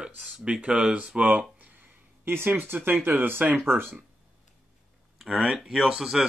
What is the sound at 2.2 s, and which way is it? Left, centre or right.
Speech, right.